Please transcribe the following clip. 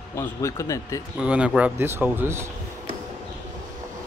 Once we connect it, we're gonna grab these hoses.